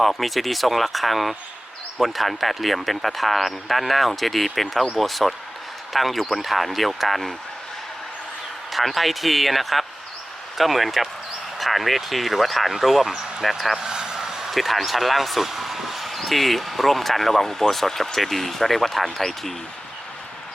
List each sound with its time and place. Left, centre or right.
0.0 s speech: centre
8.7 s speech: centre
13.7 s a sound: centre
14.5 s speech: centre